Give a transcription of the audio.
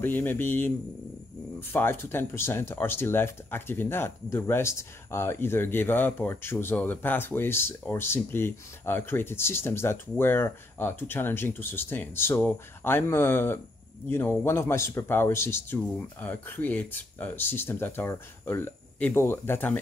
Maybe 5 to 10% are still left active in that. The rest either gave up or chose other pathways or simply created systems that were too challenging to sustain. So I'm, one of my superpowers is to create systems that are able, that I'm